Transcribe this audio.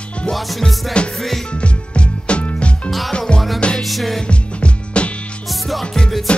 Washing the stank feet. I don't wanna mention. Stuck in detention.